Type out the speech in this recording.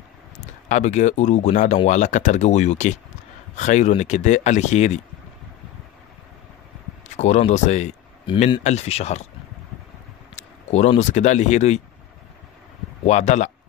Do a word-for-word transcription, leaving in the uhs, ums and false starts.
Abige uru guna dan wala katarga wayoke khairun kide alheri. Koron do sai min alfi shahr. Koron do sai kide alheri wadala.